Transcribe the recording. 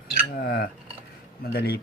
Madali.